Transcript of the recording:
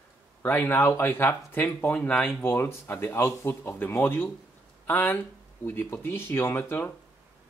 Right now I have 10.9 volts at the output of the module, and with the potentiometer